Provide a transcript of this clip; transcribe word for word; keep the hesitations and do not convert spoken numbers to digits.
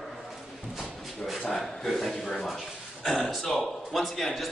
Good time. Good, thank you very much. So, once again, just